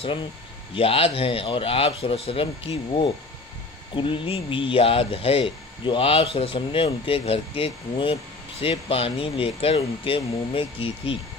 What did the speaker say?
वसल्लम याद हैं और आप सल्लल्लाहु अलैहि वसल्लम की वो कुल्ली भी याद है जो आप सल्लल्लाहु अलैहि वसल्लम ने उनके घर के कुएं से पानी लेकर उनके मुंह में की थी।